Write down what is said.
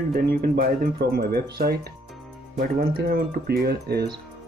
Then you can buy them from my website. But one thing I want to clear is,